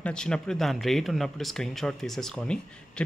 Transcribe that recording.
నచ్చినప్పుడు దాని రేట్ ఉన్నప్పుడు స్క్రీన్ షాట్ తీసేసుకొని.